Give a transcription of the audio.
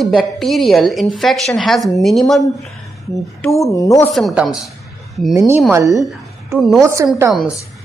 Bacterial infection has minimal to no symptoms. Minimal to no symptoms.